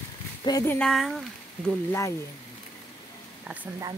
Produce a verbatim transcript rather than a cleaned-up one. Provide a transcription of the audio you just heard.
Pwede nang gulayin. Tapos ang dami.